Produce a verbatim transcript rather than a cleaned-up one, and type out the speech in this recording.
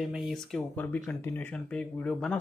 मैं इसके ऊपर भी कंटिन्यूएशन पे एक वीडियो बना।